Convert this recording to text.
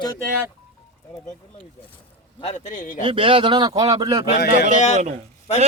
75. મારે 30 વીઘા. એ બે જણાના ખોળા બદલે પેટ ના ભરાતું એનું.